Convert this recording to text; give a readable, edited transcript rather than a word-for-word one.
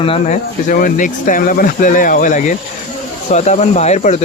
होणार नाही, त्याच्यामुळे नेक्स्ट टाईमला पण आपल्याला यावं लागेल. सो आता आपण बाहेर पडतोय.